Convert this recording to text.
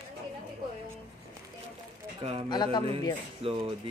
Camera lens loading.